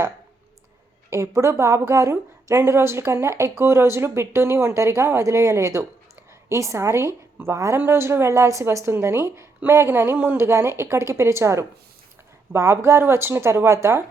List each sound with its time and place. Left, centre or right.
1.1 s a woman's voice: right